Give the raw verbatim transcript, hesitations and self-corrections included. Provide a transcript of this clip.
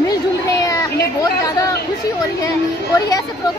मिलजुल रहे हैं, हमें बहुत ज़्यादा खुशी हो रही है और ये ऐसे प्रोग्राम।